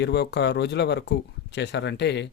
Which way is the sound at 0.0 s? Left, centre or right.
Left.